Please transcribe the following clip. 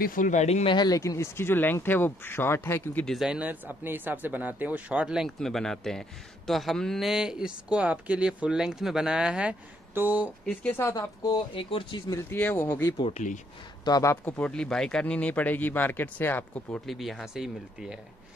Full wedding में है, लेकिन इसकी जो लेंथ है वो शॉर्ट है, क्योंकि डिज़ाइनर्स अपने हिसाब से बनाते हैं, वो शॉर्ट लेंथ में बनाते हैं। तो हमने इसको आपके लिए फुल लेंथ में बनाया है। तो इसके साथ आपको एक और चीज़ मिलती है, वो होगी पोटली। तो अब आपको पोटली बाई करनी नहीं पड़ेगी मार्केट से, आपको पोटली भी यहाँ से ही मिलती है।